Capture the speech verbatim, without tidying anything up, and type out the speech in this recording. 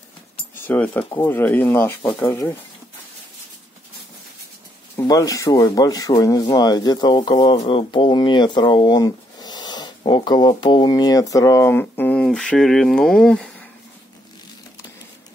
Все это кожа. И наш покажи. Большой, большой, не знаю, где-то около полметра он, около полметра в ширину.